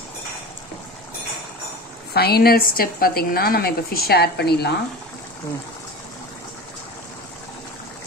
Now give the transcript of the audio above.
Final step பார்த்தீங்கன்னா நம்ம இப்போ ஃபிஷ் ஆட் பண்ணிடலாம்.